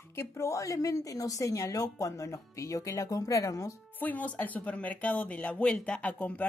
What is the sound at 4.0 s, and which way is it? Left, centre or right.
A woman's voice, left.